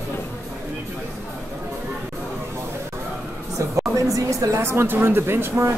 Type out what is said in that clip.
So Bob NZ is the last one to run the benchmark.